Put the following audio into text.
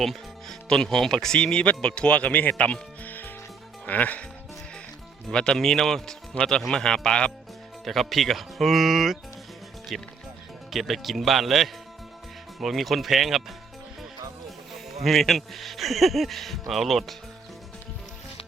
ผม ต้นหอมผักซีมีเบิดบักทั่วก็มีให้ตำ ฮะ ว่าแต่มีนะว่าแต่มาหาปลาครับ แต่ครับพี่ก็เฮ้ย เก็บไปกินบ้านเลย บ่มีคนแพงครับ เมียน เอาโหลด